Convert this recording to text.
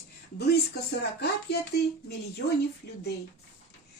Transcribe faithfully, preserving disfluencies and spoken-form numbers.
Близько сорока п'яти мільйонів людей.